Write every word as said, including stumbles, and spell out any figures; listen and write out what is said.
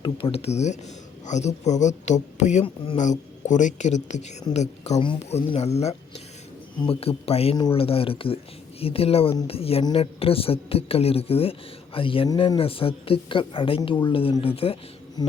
கட்டுப்படுத்துது. அது போக தொப்பையும் ந குறைக்கிறதுக்கு இந்த கம்பு வந்து நல்லா நமக்கு பயனுள்ளதாக இருக்குது. இதில் வந்து எண்ணற்ற சத்துக்கள் இருக்குது. அது என்னென்ன சத்துக்கள் அடங்கி உள்ளதுன்றதை.